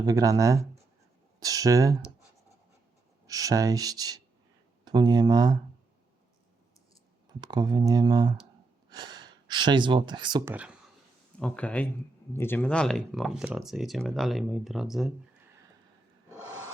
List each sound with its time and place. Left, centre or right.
0.0 s speech: centre
3.2 s speech: centre
7.3 s speech: centre
10.5 s speech: centre